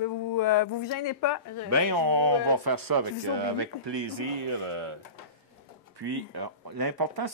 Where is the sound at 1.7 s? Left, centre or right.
Right.